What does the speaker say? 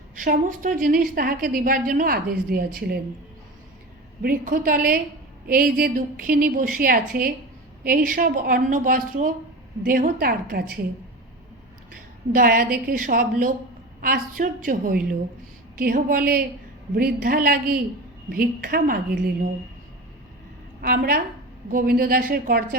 সমস্ত জিনিস তাহাকে দিবার জন্য আদেশ দিয়াছিলেন। বৃক্ষতলে এই যে দুঃখিনী বসিয়াছে, এইসব অন্ন বস্ত্র দেহ তার কাছে। দয়া দেখে সব লোক আশ্চর্য হইল। কেহ বলে, বৃদ্ধা লাগি ভিক্ষা মাগিলিল। আমরা গোবিন্দ দাসের করচা।